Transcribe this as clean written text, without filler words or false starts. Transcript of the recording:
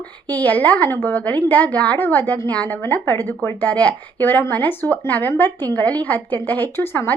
ಈ ಎಲ್ಲ ಅನುಭವಗಳಿಂದ ಗಾಢವಾದ ಜ್ಞಾನವನ್ನು ಪಡೆದುಕೊಳ್ತಾರೆ. ಇವರ ಮನಸ್ಸು ನವೆಂಬರ್ ತಿಂಗಳಲ್ಲಿ ಅತ್ಯಂತ ಹೆಚ್ಚು.